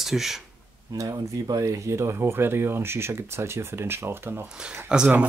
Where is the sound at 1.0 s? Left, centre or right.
Right.